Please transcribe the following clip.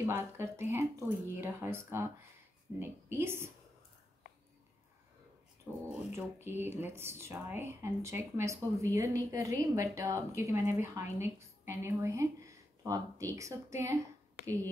बात करते हैं तो ये रहा इसका नेक पीस, तो जो कि let's try and check. मैं इसको वियर नहीं कर रही बट क्योंकि मैंने अभी हाई नेक पहने हुए हैं तो आप देख सकते हैं कि।